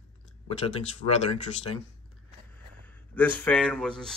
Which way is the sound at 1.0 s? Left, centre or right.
Left.